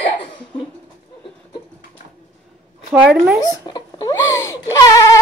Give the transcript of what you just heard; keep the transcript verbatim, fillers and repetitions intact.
Artemis? Yeah!